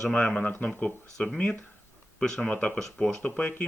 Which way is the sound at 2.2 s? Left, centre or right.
Centre.